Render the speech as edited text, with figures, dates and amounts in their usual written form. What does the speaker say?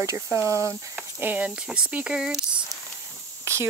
Your phone and two speakers. Cute.